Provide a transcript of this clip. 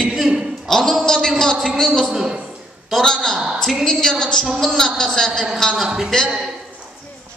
Бидэнд Онон голынхоо цэнгэг усанд дураараа цэнгэн жаргаж шумбан наадахаас сайхан юм хаана байх билээ?